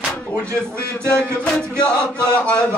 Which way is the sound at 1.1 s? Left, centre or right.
Centre.